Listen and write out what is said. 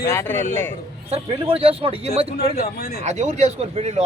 సరే పెళ్లి కూడా చేసుకోండి. ఈ మధ్య పెళ్లి అది ఎవరు చేసుకోరు పెళ్లిలో.